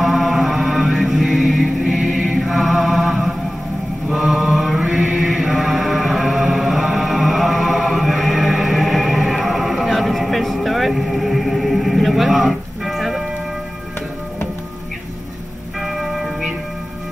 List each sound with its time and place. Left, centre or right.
0.0 s music: centre
4.1 s chant: centre
15.8 s music: centre